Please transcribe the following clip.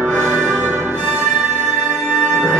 (no speech)